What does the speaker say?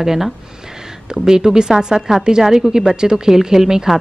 है ना। तो बेटू भी साथ साथ खाती जा रही, क्योंकि बच्चे तो खेल खेल में ही खाते।